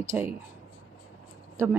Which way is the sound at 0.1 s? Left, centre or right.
Centre.